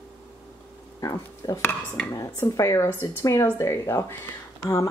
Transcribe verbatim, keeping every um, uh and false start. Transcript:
No, they'll focus in a minute. Some fire roasted tomatoes. There you go. Um,